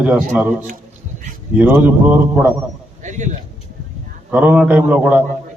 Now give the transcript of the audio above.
చేస్తున్నారు. ఈరోజు ఇప్పటి వరకు కూడా కరోనా టైంలో కూడా.